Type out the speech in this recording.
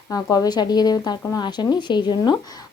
কবে সারিয়ে দেবে তার কোনো আশা নেই, সেই জন্য।